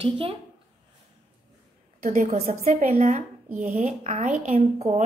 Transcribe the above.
ठीक है, तो देखो सबसे पहला ये है I am called.